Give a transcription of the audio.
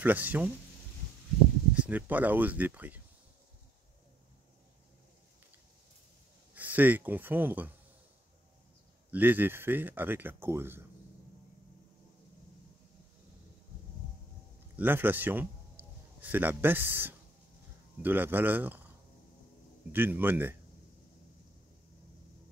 L'inflation, ce n'est pas la hausse des prix. C'est confondre les effets avec la cause. L'inflation, c'est la baisse de la valeur d'une monnaie.